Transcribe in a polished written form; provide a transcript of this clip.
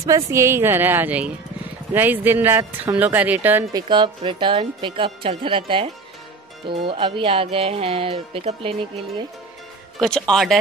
बस यही घर है, आ जाइए। गाइस दिन रात हम लोग का return pickup return pickup चलता रहता है। तो अभी आ गए हैं पिकअप लेने के लिए, कुछ ऑर्डर।